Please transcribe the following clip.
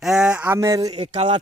আমের কালার।